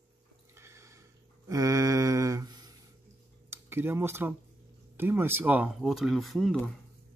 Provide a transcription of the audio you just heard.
Queria mostrar. Tem mais, ó, outro ali no fundo.